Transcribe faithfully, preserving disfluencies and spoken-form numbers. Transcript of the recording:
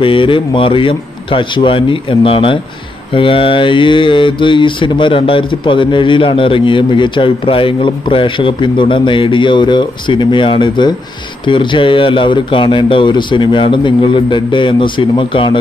പേര് മറിയം കച്വാനി എന്നാണ്. ഈ ഇത് ഈ സിനിമ രണ്ടായിരത്തി പതിനേഴിലാണ് ഇറങ്ങിയത്. മികച്ച അഭിപ്രായങ്ങളും പ്രേക്ഷക പിന്തുണ നേടിയ ഒരു സിനിമയാണിത്. തീർച്ചയായും എല്ലാവരും കാണേണ്ട ഒരു സിനിമയാണ്. നിങ്ങൾ ഡെഡ് എന്ന സിനിമ കാണുക.